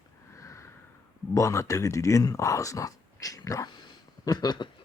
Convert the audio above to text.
Bana deli dediğin ağzına sıçayım lan.